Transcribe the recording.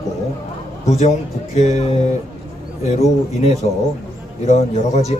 부정국회로 인해서 이러한 여러 가지.